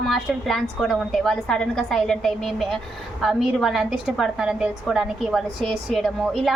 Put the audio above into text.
Master plans కూడా ఉంటాయి. వాళ్ళు సడన్గా సైలెంట్ అయ్యి మీరు వాళ్ళని ఎంత ఇష్టపడుతున్నారని తెలుసుకోవడానికి వాళ్ళు చేసి చేయడము, ఇలా.